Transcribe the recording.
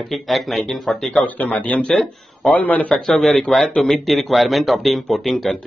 Act 1940 का, उसके माध्यम से all manufacturer were required to meet the requirement of the importing country.